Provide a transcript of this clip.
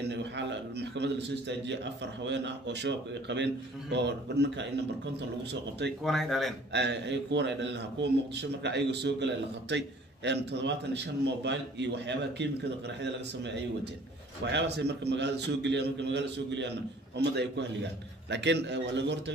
Waxaa maxkamadda lasoo istaajiyay afar haween ah oo Shabaabka ay qabeen oo markaa in number 50 lagu soo qabtay. Kuwana ay dhaleen. Kuwan ay dhalin lahaa, kuwa Muqdisho markaa ayagoo soo galay la qabtay. 75 mobile iyo waxyaabaha keimikada qaraxyada laga sameeya ayay wateen. Waxyaabahaasay marka magaalada soo geliyaan, marka magaalada soo geliyaanna ummadda ay ku haligaan, laakiin waa laga hortagay.